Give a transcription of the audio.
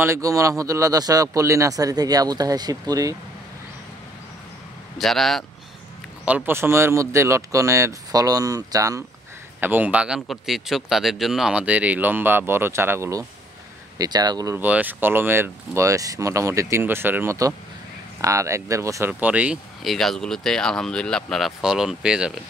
আলাইকুম রহমতুল্লাহ। দর্শক, পল্লী নার্সারি থেকে আবু তাহের শিবপুরি। যারা অল্প সময়ের মধ্যে লটকনের ফলন চান এবং বাগান করতে ইচ্ছুক তাদের জন্য আমাদের এই লম্বা বড় চারাগুলো, এই চারাগুলোর বয়স, কলমের বয়স মোটামুটি 3 বছরের মতো। আর 1-1.5 বছর পরেই এই গাছগুলোতে আলহামদুলিল্লাহ আপনারা ফলন পেয়ে যাবেন।